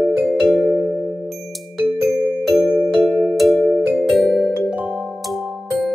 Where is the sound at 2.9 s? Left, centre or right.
Centre.